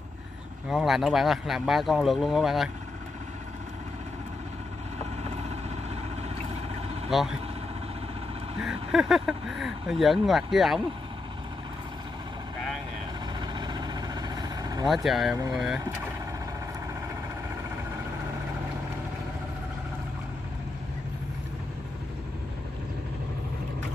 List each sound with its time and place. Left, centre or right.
0.7 s speech: centre
7.1 s speech: centre
8.6 s speech: centre
13.5 s vehicle: centre
15.0 s speech: centre